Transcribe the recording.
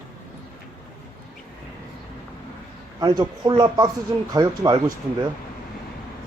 아니, 저 콜라 박스 좀 가격 좀 알고 싶은데요.